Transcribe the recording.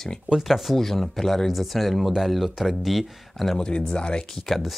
Oltre a Fusion per la realizzazione del modello 3D andremo a utilizzare KiCad